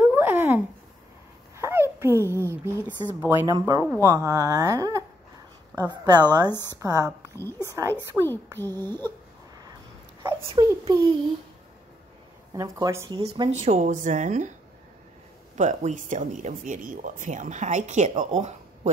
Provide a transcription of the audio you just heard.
Doing? Hi, baby. This is boy number one of Bella's puppies. Hi, Sweepy. Hi, Sweepy. And of course, he has been chosen, but we still need a video of him. Hi, kiddo.